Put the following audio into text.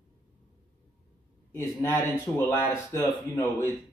Is not into a lot of stuff, you know.